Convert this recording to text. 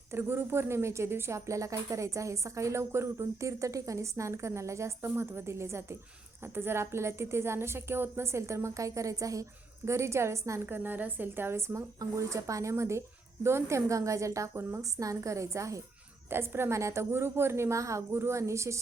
तर गुरुपौर्णिमेच्या दिवशी आपल्याला काय करायचं आहे, सकाळी लवकर उठून तीर्थ ठिकाणी स्नान करण्याला जास्त महत्त्व दिले जाते. आता जर आपल्याला तिथे जाणं शक्य होत नसेल तर मग काय करायचं आहे, घरी ज्यावेळेस स्नान करणार असेल त्यावेळेस मग आंघोळीच्या पाण्यामध्ये 2 थेंब गंगाजल टाकून मग स्नान करायचं आहे. त्याचप्रमाणे आता गुरुपौर्णिमा हा गुरु आणि शिष्य.